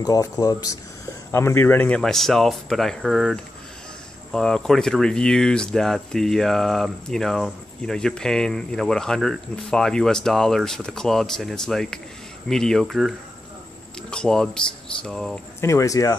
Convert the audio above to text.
Golf clubs. I'm gonna be renting it myself, but I heard, according to the reviews, that the you're paying, what, 105 US dollars for the clubs, and it's like mediocre clubs. So anyways, yeah.